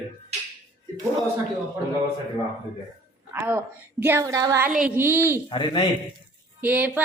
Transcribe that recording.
ते पुलावासाठी वापरतात. पुलावासाठी वापरू द्या. अहो, घेवडा वाले ही. अरे नाही. हे.